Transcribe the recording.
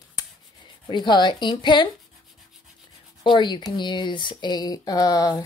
what do you call it, ink pen, or you can use a